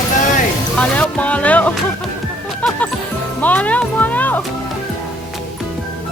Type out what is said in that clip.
มาแล้วมาแล้ว มาแล้วมาแล้ว